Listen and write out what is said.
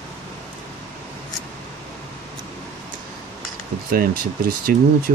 Пытаемся пристегнуть.